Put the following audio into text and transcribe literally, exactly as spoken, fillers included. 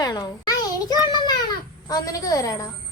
വേണോ? ആ, എനിക്ക് ഒരെണ്ണം വേണം. ആ, നിനക്ക് തരാടാ.